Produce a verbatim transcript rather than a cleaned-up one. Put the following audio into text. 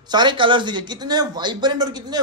सारे कलर्स देखिए कितने वाइब्रेंट और कितने।